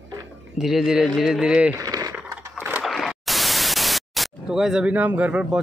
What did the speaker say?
धीरे धीरे धीरे धीरे। तो गाइस अभी ना हम घर पर पहुँच।